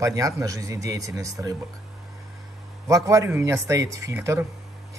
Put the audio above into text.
Понятна жизнедеятельность рыбок. В аквариуме у меня стоит фильтр.